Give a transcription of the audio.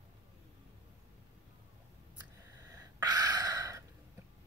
Ah.